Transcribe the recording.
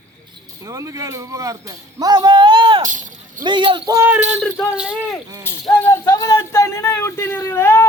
இங்க வந்து கேளு உபகாரத்தை. மாமா, நீங்கள் போர் என்று சொல்லி எங்கள் சபதத்தை நினைவூட்டினீர்களே.